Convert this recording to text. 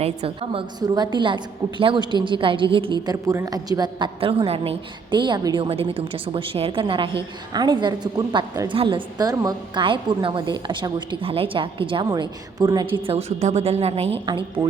करायचं, मग सुरुवातीलाच कुठल्या गोष्टींची काळजी घेतली तर पुरण अजिबात पातळ होणार नाही, ते या व्हिडिओमध्ये मी तुमच्यासोबत शेअर करणार आहे. आणि जर चुकून पातळ झालंच तर मग काय पुरणामध्ये अशा गोष्टी घालायच्या की ज्यामुळे पुरणाची चवसुद्धा बदलणार नाही आणि पोळी.